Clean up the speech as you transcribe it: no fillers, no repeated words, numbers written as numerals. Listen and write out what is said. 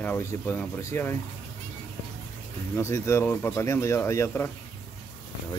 A ver si pueden apreciar, ¿eh? No sé si ustedes lo ven pataleando allá atrás. A ver.